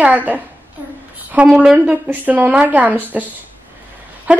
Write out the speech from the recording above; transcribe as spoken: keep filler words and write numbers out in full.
Geldi. Hamurlarını dökmüştün, onlar gelmiştir. Hadi.